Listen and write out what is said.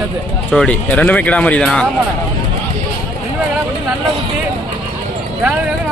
ஜோடி ரெண்டுமே கிடா மாதிரி தானா? ரெண்டுமே கிடா குட்டி, நல்ல குட்டி.